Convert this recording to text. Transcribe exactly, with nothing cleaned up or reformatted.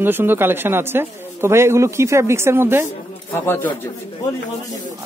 সুন্দর সুন্দর কালেকশন আছে। তো ভাই, এগুলো কি ফ্যাব্রিক্স এর মধ্যে? ফাফা জর্জেট।